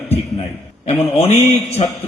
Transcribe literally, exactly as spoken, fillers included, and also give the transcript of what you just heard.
ঠিক নাই। এমন অনেক ছাত্র।